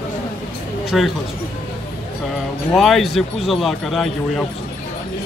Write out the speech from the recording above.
Ҽеихаӡом. Уа изакәызаалак арагьы уи акәзар.